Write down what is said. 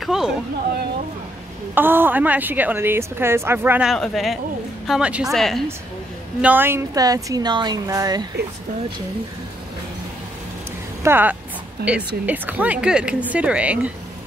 Cool. Oh, I might actually get one of these because I've run out of it. How much is it? 9.39 though. It's virgin. But it's quite good considering.